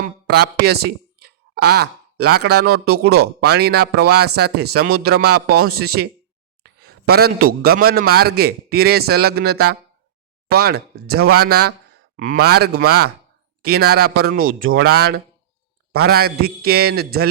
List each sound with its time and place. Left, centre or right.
0.0 s a man's voice: right